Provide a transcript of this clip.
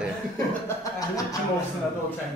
Əhməd kim olsun da o çəkin.